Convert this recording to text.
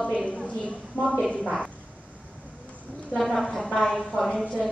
เป็นพิธีมอบเกียรติบัตร ลำดับถัดไปขอเรียนเชิญ